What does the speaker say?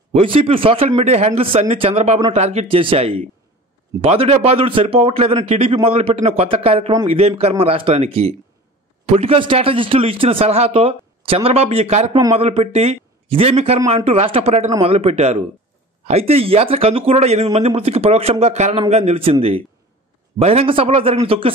YCP social media handles అన్ని చంద్రబాబును target చేశాయి. బాదుడే బాదుడు సరిపోవట్లేదని టీడీపీ మొదలుపెట్టిన కొత్త కార్యక్రమం ఇదేమి కర్మ రాష్ట్రానికి. పొలిటికల్ స్ట్రాటజిస్టులు ఇచ్చిన సలహాతో చంద్రబాబు ఈ కార్యక్రమం మొదలుపెట్టి ఇదేమి కర్మ అంటూ రాష్ట్ర పర్యటన మొదలుపెట్టారు. అయితే ఈ యాత్ర కందుకూరులో 8 మంది మృతికి పరోక్షంగా కారణంగా నిలిచింది. బహిరంగ సభలో జరిగిన తొక్కి.